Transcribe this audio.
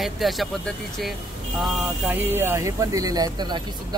आहेत ते अशा पद्धतीचे काही हे पण दिलेले आहेत. तर राखीसुद्धा.